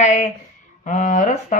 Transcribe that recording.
काय रस्ता.